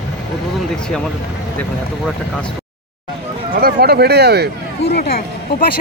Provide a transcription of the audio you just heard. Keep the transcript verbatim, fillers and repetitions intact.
উদ্বোধন দেখছি আমাদের। দেখুন, এত বড় একটা কাজ। আমাদের ফটো ফেটে যাবে। পুরোটা ওপাশে।